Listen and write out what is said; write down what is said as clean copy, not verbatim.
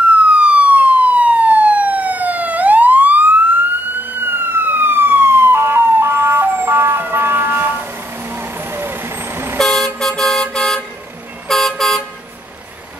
(no speech)